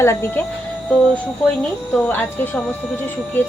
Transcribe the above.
বেলার দিকে, তো শুকোয়নি, তো আজকে সমস্ত কিছু শুকিয়েছে।